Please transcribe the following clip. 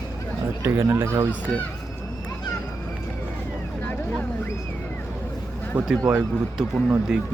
আরেকটা এখানে লেখা হয়েছে কতিপয় গুরুত্বপূর্ণ দিক।